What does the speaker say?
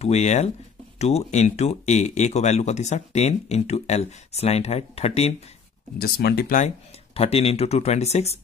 2AL 2 into A, A को value कति छ? 10 into L, slant height 13, just multiply 13 into 2 26।